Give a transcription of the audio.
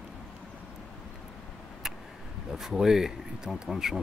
La forêt est en train de changer.